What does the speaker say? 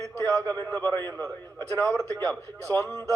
പരിത്യാഗം എന്ന് പറയുന്നത്. അച്ഛൻ ആവർത്തിക്കാം. സ്വന്തം.